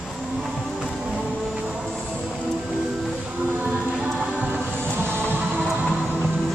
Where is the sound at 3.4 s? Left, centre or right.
Right.